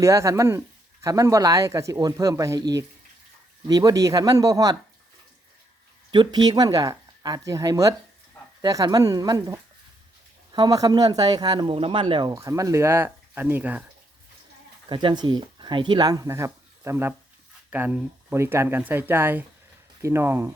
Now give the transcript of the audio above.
เหลือคันมันบ่หลายก็สิโอนเพิ่มไปให้อีก ดีบ่ดีคันมันบ่ฮอด จุดพีคมันก็อาจจะให้หมด แต่คันมันเฮามาคำนวณใส่ค่าน้ำมันแล้วคันมันเหลืออันนี้ก็จังสิให้ที่หลังนะครับสำหรับการบริการการใช้จ่ายพี่น้อง